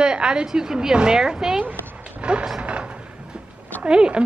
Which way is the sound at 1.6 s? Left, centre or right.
Right.